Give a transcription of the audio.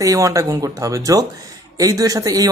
এই ওয়ানটা গুণ করতে হবে, যোগ এই দুইয়ের সাথে এই।